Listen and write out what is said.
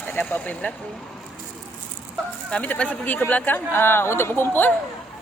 Tak ada apa-apa yang berlaku. Kami terpaksa pergi ke belakang untuk berkumpul.